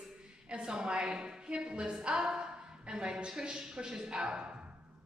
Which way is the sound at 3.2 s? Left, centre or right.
Right.